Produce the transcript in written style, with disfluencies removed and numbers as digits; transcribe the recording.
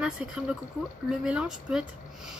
Et crème de coco, le mélange peut être...